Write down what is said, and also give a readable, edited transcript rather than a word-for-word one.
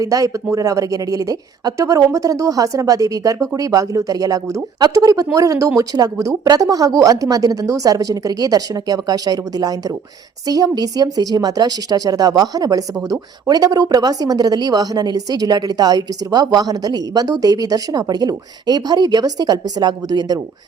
23ರವರೆಗೆ ನಡೆಯಲಿದೆ. ಅಕ್ಟೋಬರ್ 9ರಂದು ಹಾಸನಾಂಬ ದೇವಿ ಗರ್ಭಗುಡಿ ಬಾಗಿಲು ತೆರೆಯಲಾಗುವುದು. ಅಕ್ಟೋಬರ್ 23ರಂದು ಮುಚ್ಚಲಾಗುವುದು. ಪ್ರಥಮ ಹಾಗೂ ಅಂತಿಮ ದಿನದಂದು ಸಾರ್ವಜನಿಕರಿಗೆ ದರ್ಶನಕ್ಕೆ ಅವಕಾಶ ಇರುವುದಿಲ್ಲ ಎಂದರು. CM, DCM, CJ ಮಾತ್ರ ಶಿಷ್ಟಾಚಾರದ ವಾಹನ ಬಳಸಬಹುದು. ಉಳಿದವರು ಪ್ರವಾಸಿ ಮಂದಿರದಲ್ಲಿ ವಾಹನ ನಿಲ್ಲಿಸಿ ಜಿಲ್ಲಾಡಳಿತ ಆಯೋಜಿಸಿರುವ ವಾಹನದಲ್ಲಿ ಬಂದು ದೇವಿ ದರ್ಶನ ಪಡೆಯಲು ಈ ಬಾರಿ ವ್ಯವಸ್ಥೆ ಕಲ್ಪಿಸಲಾಗುವುದು ಎಂದರು.